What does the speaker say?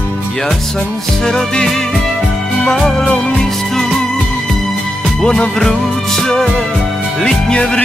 Ja sam se rodi u malom mistu, u ono vruće litnje.